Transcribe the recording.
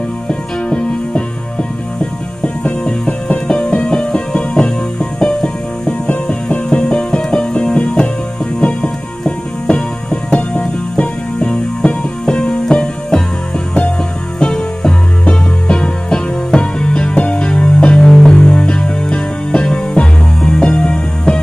(no speech)